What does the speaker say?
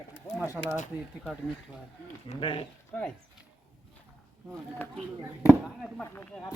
मसाला ते तिखट मीठ. काय?